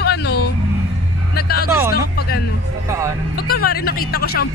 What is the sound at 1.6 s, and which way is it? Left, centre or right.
Speech, centre.